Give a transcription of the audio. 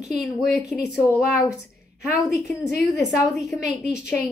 Working it all out, how they can do this, how they can make these changes.